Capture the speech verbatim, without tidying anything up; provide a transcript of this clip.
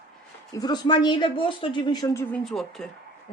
I w Rossmannie ile było? sto dziewięćdziesiąt dziewięć złotych.